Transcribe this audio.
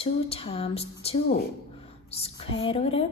2 times 2 square root of.